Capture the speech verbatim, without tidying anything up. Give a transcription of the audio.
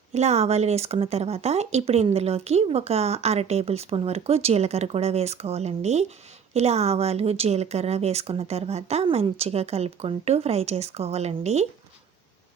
ఇలా ఆవాలు వేసుకున్న తర్వాత ఇప్పుడు ఇందులోకి ఒక అర టేబుల్ స్పూన్ వరకు జీలకర్ర కూడా వేసుకోవాలండి. ఇలా ఆవాలు జీలకర్ర వేసుకున్న తర్వాత మంచిగా కలుపుకుంటూ ఫ్రై చేసుకోవాలండి.